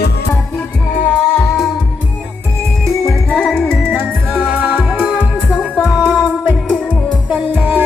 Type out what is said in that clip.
อธิษฐาน เมื่อท่านทั้งสองสมปองเป็นคู่กันแล้